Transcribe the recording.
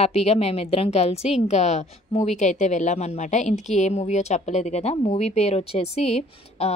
హ్యాపీగా మేమిద్దరం కలిసి ఇంకా మూవీకి అయితే వెళ్ళామన్నమాట. ఇంతకీ ఏ మూవీయో చెప్పలేదు కదా. మూవీ పేరు వచ్చేసి